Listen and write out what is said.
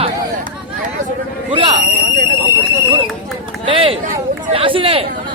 முருகா, டேய் யாசினே.